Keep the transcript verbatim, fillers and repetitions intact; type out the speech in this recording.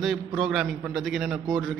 Programming பண்ணுறதுக்கு என்னென்ன code இருக்குது.